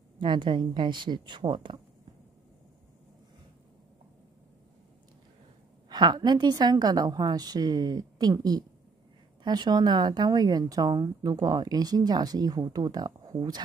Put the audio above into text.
那这应该是错的。好，那第三个的话是定义。他说呢，单位圆中如果圆心角是1弧度的弧长。